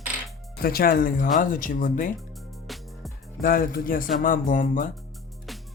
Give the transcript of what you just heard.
Постачальник газу чи води. Далі тут є сама бомба.